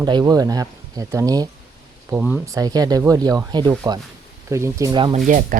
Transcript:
Driver นะครับ แต่ตัวนี้ ผมใส่แค่ driver เดียวให้ดูก่อน คือจริงๆแล้วมันแยกกัน